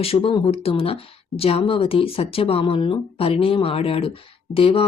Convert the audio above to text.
శుభముహూర్తమున Jambavati సత్యభామలను పరిణయమాడాడు.